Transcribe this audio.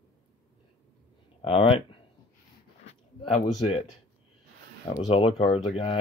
All right. That was it. That was all the cards I got.